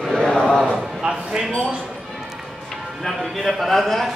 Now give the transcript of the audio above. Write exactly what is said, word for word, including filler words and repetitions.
Hacemos la primera parada.